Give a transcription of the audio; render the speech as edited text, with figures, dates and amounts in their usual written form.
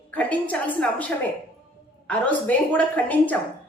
ఖండించాల్సిన అంశమే. ఆ రోజు మేము కూడా ఖండించాం.